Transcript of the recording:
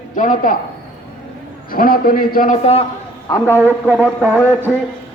জনতা, সনাতনী জনতা, আমরা ঐক্যবদ্ধ হয়েছি।